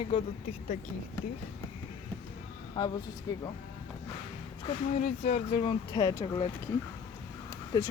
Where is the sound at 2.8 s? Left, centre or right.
Centre.